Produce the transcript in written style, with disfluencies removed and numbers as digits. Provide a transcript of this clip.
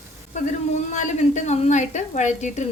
അപ്പോൾ ഇതൊരു 3-4 മിനിറ്റ് നന്നായിട്ട് വഴറ്റിയിട്ടുണ്ട്.